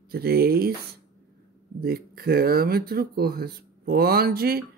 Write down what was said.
3 decâmetro corresponde